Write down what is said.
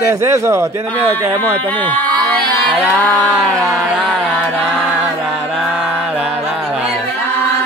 ¿Qué es eso? ¿Tiene miedo de que se moje también?